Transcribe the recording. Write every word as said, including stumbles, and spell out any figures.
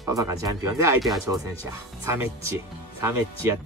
パパがチャンピオンで相手が挑戦者。サメッチ。サメッチやっ